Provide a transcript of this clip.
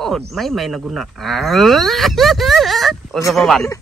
May na guna. Unsa pa man?